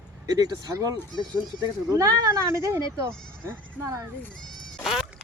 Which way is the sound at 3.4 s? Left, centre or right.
Right.